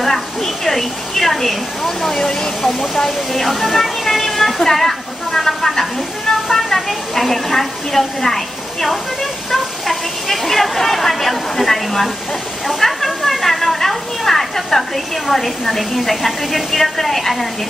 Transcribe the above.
は21キロです。のより重たいです。大人になりましたら、大人のパンダ、メスのパンダで大体100キロくらいで、オスですと120キロくらいまで大きくなります。お母さんパンダのラオヒンはちょっと食いしん坊ですので、現在110キロくらいあるんで